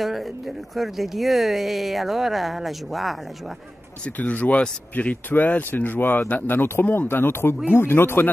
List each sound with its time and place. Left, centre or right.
0.0 s speech: centre
4.0 s speech: left
5.3 s speech: left